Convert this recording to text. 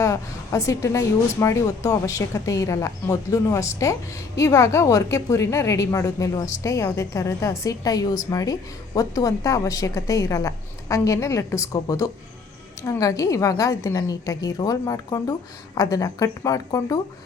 ಹಸಿಟ್ಟನ್ನು use ಮಾಡಿ ಒತ್ತೋ ಅವಶ್ಯಕತೆ ಇರಲ್ಲ. ಮೊದಲು ಅಷ್ಟೇ, ಇವಾಗ ಒರಕೆ ಪೂರಿನ ರೆಡಿ ಮಾಡಿದ್ಮೇಲೂ ಅಷ್ಟೇ, ಯಾವುದೇ ಥರದ ಹಸಿಟ್ಟನ್ನ ಯೂಸ್ ಮಾಡಿ ಒತ್ತುವಂಥ ಅವಶ್ಯಕತೆ ಇರಲ್ಲ, ಹಂಗೇನೆ ಲಟ್ಟಿಸ್ಕೋಬೋದು. ಹಾಗಾಗಿ ಇವಾಗ ಇದನ್ನು ನೀಟಾಗಿ ರೋಲ್ ಮಾಡಿಕೊಂಡು ಅದನ್ನು ಕಟ್ ಮಾಡಿಕೊಂಡು.